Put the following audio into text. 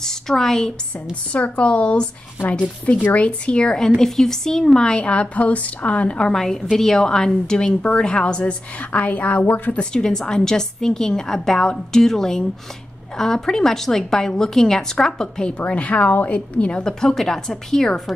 Stripes and circles, and I did figure eights here. And if you've seen my post on, or my video on doing birdhouses, I worked with the students on just thinking about doodling pretty much like by looking at scrapbook paper and how it, you know, the polka dots appear, for